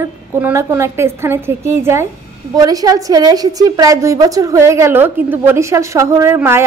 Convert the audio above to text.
কোনো না কোনো একটা স্থানে থেকেই যায়। বরিশাল ছেড়ে এসেছি প্রায় 2 বছর হয়ে গেল, কিন্তু বরিশাল শহরের মায়া।